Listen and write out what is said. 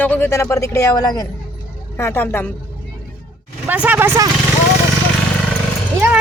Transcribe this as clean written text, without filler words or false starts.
नको घेऊ त्यांना, परत इकडे यावं लागेल. हां, थांब थांब, बसा बसा. या.